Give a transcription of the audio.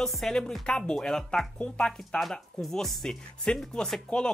Cérebro e acabou, ela tá compactada com você. Sempre que você colocar